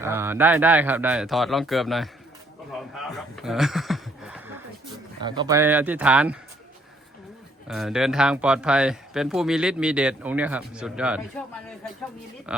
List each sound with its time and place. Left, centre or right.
0.0 s speech: centre
2.9 s a sound: centre
5.2 s speech: centre
7.7 s speech: centre
12.5 s speech: centre